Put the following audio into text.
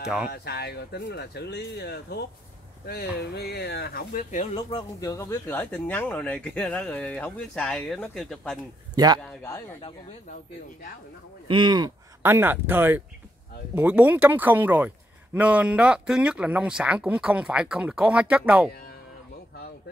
Chọn. Xài rồi tính là xử lý thuốc. Cái mới không biết, kiểu lúc đó cũng chưa có biết gửi tin nhắn rồi này kia đó, rồi không biết xài, nó kêu chụp hình. Dạ. Gửi mà đâu có biết đâu, kêu con cháu thì nó không có nhận. Ừ, anh à, thời buổi 4.0 rồi nên đó, thứ nhất là nông sản cũng không phải không được có hóa chất đâu.